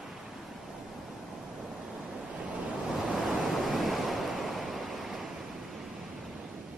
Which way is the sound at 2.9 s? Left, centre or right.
Centre.